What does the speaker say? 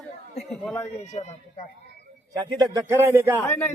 बोला घ्यायचे आता काय? छाती धक धक करायले का? नाही.